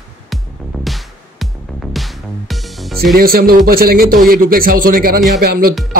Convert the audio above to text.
सीढ़ियों से हम लोग ऊपर चलेंगे तो ये डुप्लेक्स हाउस होने के कारण यहाँ पे हम लोग